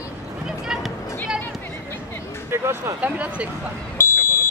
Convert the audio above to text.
Sen biraz çek.